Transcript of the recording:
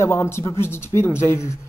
D'avoir un petit peu plus d'XP, donc j'avais vu.